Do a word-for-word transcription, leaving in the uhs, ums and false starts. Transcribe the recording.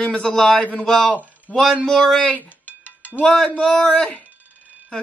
Is alive and well. One more eight. One more eight.